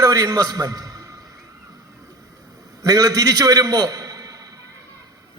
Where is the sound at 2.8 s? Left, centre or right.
Right.